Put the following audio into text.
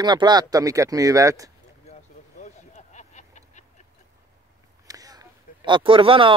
Tegnap láttam, miket művelt. Akkor van a